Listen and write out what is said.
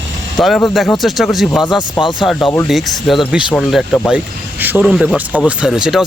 তো আমি আপনাদের দেখানোর চেষ্টা করছি বাজাজ Pulsar double disc 2020 মডেলের একটা bike, showroom papers অবস্থায় রয়েছে। এটা।